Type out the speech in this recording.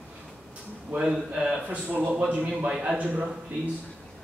Well, first of all, what do you mean by algebra, please?